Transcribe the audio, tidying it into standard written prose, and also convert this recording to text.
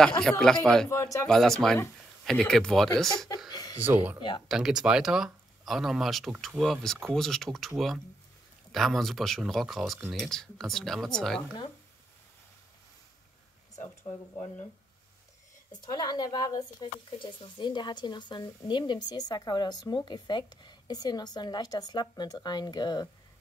Ich habe gelacht, weil das mein Handicap-Wort ist. So, dann geht's weiter. Auch nochmal Struktur, Viskose-Struktur. Da haben wir einen super schönen Rock rausgenäht. Kannst du den einmal zeigen? Rock, ne? Ist auch toll geworden, ne? Das Tolle an der Ware ist, ich weiß nicht, könnt ihr es noch sehen, der hat hier noch so ein, neben dem Seersucker oder Smoke-Effekt, ist hier noch so ein leichter Slub mit.